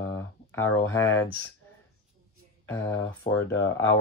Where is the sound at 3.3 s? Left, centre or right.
Left.